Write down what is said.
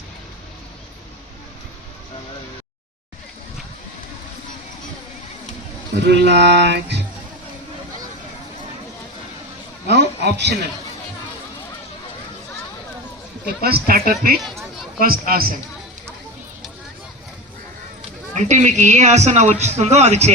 Relax. Now optional. Okay, first start up with first asana. అంటే మీకు ఏ ఆసన వస్తుందో అది.